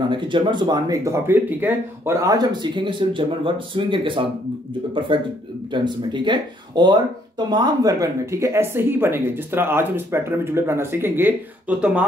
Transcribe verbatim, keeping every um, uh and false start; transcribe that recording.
बनाना कि जर्मन जुबान में एक दफा फिर, ठीक है। और आज हम सीखेंगे सिर्फ German verb swingen के साथ परफेक्ट टेंस में, ठीक है, और तमाम वर्बन में, ठीक है, ऐसे ही बनेंगे जिस तरह आज हम इस पैटर्न में जुमले बनाना सीखेंगे तो तमाम।